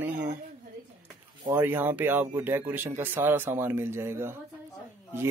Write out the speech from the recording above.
हैं और यहाँ पे आपको डेकोरेशन का सारा सामान मिल जाएगा। ये।